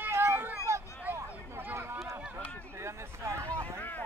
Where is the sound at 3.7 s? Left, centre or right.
Left.